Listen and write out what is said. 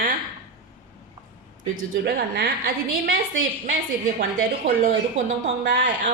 จุดๆไว้ก่อนนะอ่ะทีนี้แม่สิบแม่สิบเนี่ยขวัญใจทุกคนเลย ทุกคนต้องท่องได้เอา